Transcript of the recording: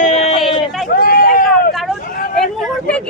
সেটাই কিন্তু দেখার, কারণ এই মুহূর্তে।